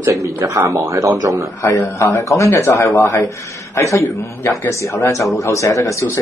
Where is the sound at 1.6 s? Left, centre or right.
Left.